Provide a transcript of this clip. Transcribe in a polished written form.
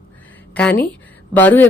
కానీ బరువు.